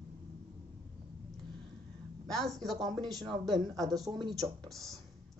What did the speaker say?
Maths is a combination of then the so many chapters.